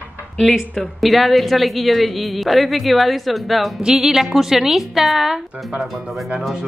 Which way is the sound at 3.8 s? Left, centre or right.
Centre.